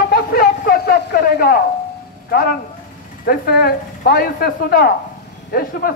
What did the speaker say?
मसीह आपको आजाद करेगा। कारण जैसे भाई से सुना, यीशु।